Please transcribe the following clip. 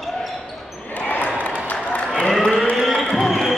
Three-pointer.